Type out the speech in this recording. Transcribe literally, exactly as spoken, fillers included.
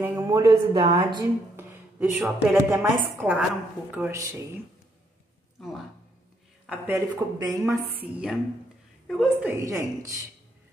Nenhuma oleosidade. Deixou a pele até mais clara um pouco, eu achei. Olha lá. A pele ficou bem macia. Eu gostei, gente.